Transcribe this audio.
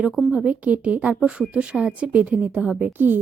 এরকম ভাবে কেটে তারপর সুতোর সাহায্যে বেঁধে নিতে হবে। কি?